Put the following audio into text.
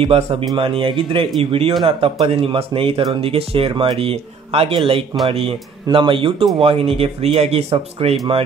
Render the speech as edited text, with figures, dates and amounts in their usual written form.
Boss ಅಭಿಮಾನಿಯಾಗಿದ್ದರೆ ಈ ವಿಡಿಯೋನ ತಪ್ಪದೆ ನಿಮ್ಮ ಸ್ನೇಹಿತರೊಂದಿಗೆ ಶೇರ್ ಮಾಡಿ, ಹಾಗೆ ಲೈಕ್ ಮಾಡಿ. ನಮ್ಮ ಯೂಟ್ಯೂಬ್ ವಾಹಿನಿಗೆ ಫ್ರೀಯಾಗಿ ಸಬ್ಸ್ಕ್ರೈಬ್ ಮಾಡಿ.